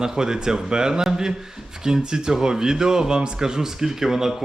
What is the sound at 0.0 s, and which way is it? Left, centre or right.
Speech, right.